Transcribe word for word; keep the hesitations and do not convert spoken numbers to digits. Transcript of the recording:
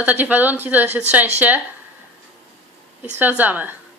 Takie warunki, to się trzęsie. I sprawdzamy.